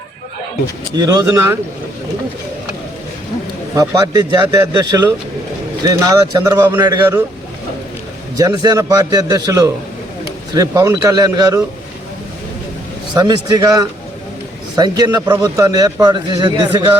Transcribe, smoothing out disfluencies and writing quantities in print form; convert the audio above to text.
ఈ రోజున మా పార్టీ జాతీయ అధ్యక్షులు శ్రీ నారా చంద్రబాబు నాయుడు గారు, జనసేన పార్టీ అధ్యక్షులు శ్రీ పవన్ కళ్యాణ్ గారు సమిష్టిగా సంకీర్ణ ప్రభుత్వాన్ని ఏర్పాటు చేసే దిశగా.